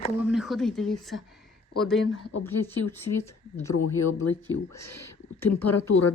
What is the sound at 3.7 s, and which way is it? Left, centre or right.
Speech, left.